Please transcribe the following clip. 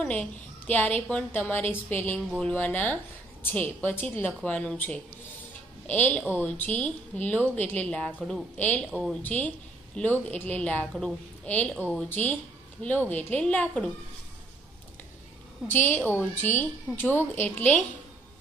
ને ત્યારે પણ તમારે સ્પેલિંગ બોલવાના છે, પછી જ લખવાનું છે. LOG log એટલે લાકડું. LOG log એટલે લાકડું. LOG log એટલે લાકડું. JOG jog એટલે.